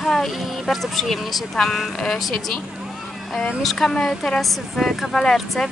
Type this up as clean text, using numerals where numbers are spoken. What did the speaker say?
I bardzo przyjemnie się tam siedzi. Mieszkamy teraz w kawalerce.